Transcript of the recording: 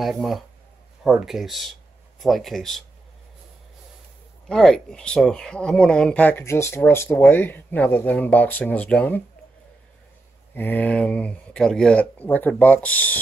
Magma hard case, flight case. Alright, so I'm going to unpackage this the rest of the way now that the unboxing is done. And got to get Rekordbox